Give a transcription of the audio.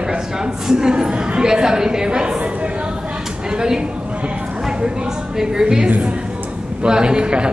Restaurants. You guys have any favorites? Anybody? I like Ruby's. Like Ruby's? Boiling Crab.